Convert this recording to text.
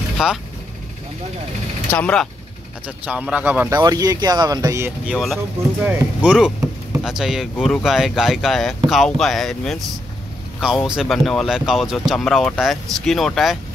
हाँ, चमड़ा। अच्छा, चमड़ा का बनता है। और ये क्या का बनता है? ये वाला? सब गोरू का है। गोरू। अच्छा, ये गोरू का है, गाय का है, काऊ का है। It means cow से बनने वाला है। काऊ जो चमड़ा होता है, स्किन होता है।